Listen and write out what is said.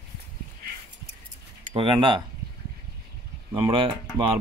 ഇപ്പോൾ കണ്ട നമ്മുടെ.